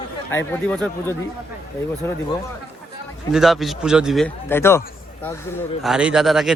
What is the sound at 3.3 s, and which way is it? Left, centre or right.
Speech, centre.